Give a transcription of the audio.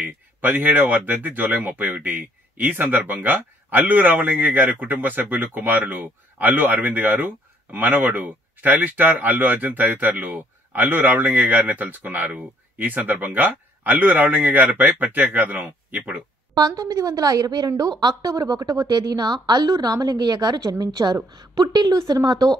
17వ వర్ధంతి జూలై 31. ఈ సందర్భంగా అల్లు రామలింగయ్య గారి కుటుంబ సభ్యులు కుమారులు అల్లు అరవింద్ గారు, మనవడు స్టైలిష్ స్టార్ అల్లు అర్జున్ తదితరులు అల్లు రామలింగయ్య గారిని తలుచుకున్నారు. ఈ సందర్భంగా అల్లు రామలింగయ్య గారిపై ప్రత్యేక కథనం ఇప్పుడు. 1922 అక్టోబర్ 1వ తేదీన అల్లు రామలింగయ్య గారు జన్మించారు. పుట్టిల్లు సినిమాతో